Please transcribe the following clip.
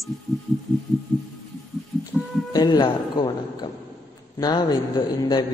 எல்லாருக்கும் வணக்கம். ನಾವಿಂದು இந்த.